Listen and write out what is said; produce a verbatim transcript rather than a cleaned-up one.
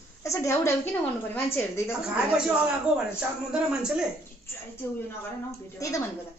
यसो ढ्याउ ढ्याउ किन गर्नु पर्यो? मान्छेहरू देख्दा कस्तो खाएपछि अगाएको भनेर चाख्नु हुँदैन मान्छेले। त्यो उयो नगर न हौ भिडियो। त्यही त भनेको त।